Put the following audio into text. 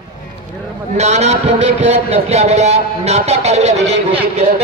नाना ठोंबरे खेळत नसल्यामुळे नाता पालवीला विजय घोषित केला.